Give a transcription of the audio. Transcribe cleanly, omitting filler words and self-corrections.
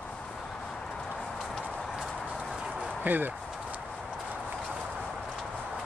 Hey there.